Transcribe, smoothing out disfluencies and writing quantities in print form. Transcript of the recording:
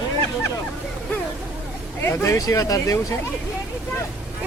તાર દેવી સિવાય તાર દેવું છે?